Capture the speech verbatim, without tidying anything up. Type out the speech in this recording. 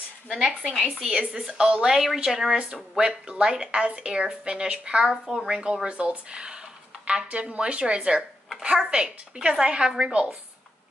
The next thing I see is this Olay Regenerist Whip Light as Air Finish Powerful Wrinkle Results Active Moisturizer. Perfect, because I have wrinkles.